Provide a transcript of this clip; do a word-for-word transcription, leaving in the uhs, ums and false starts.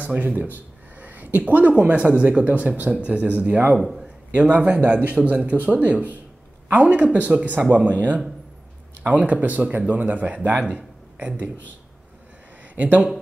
De Deus. E quando eu começo a dizer que eu tenho cem por cento de certeza de algo, eu na verdade estou dizendo que eu sou Deus. A única pessoa que sabe o amanhã, a única pessoa que é dona da verdade, é Deus. Então,